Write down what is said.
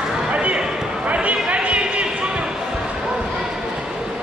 Ходи, ходи, ходи, иди, что ты?